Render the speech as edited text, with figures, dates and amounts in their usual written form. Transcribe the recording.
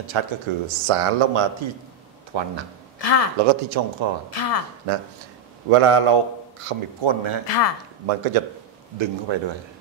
ชัดๆก็คือสารแล้วมาที่ทวารหนัก ค่ะ แล้วก็ที่ช่องคลอด ค่ะ นะเวลาเราขมิบก้นนะฮะ ค่ะ มันก็จะดึงเข้าไปด้วย